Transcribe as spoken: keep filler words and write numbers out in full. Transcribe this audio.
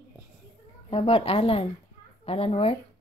How about Alan? Alan work?